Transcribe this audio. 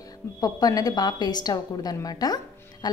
పప్పు అన్నది బాగా పేస్ట్ అవ్వకూడదు అనమాట.